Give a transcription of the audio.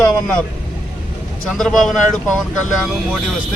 ఉన్నారు. చంద్రబాబు నాయుడు, పవన్ కళ్యాణ్, మోడీ వస్తే.